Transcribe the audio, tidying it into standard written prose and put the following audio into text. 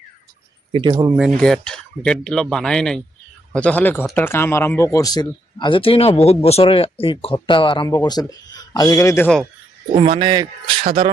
এটা হল main gate. Gate বানাই নাই, হয়তো খালি ঘরটার কাম আরম্ভ করছিল। আজি থেকে না, বহুত বছরে এই ঘরটা আরম্ভ করছিল। আজিকালি দেখো মানে সাধারণ।